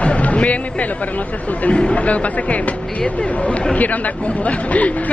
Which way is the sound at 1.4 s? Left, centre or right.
Left.